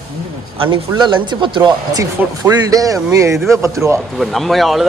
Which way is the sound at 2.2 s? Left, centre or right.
Right.